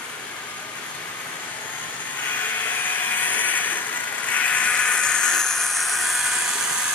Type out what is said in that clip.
(no speech)